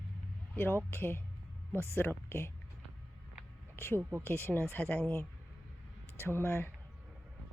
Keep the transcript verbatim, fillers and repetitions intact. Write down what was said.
이렇게 멋스럽게 키우고 계시는 사장님 정말.